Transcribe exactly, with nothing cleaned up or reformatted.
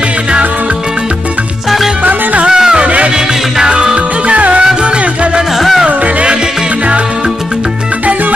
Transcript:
Sani kpamina o. Ije o tún ní nkele na o. Eluwa.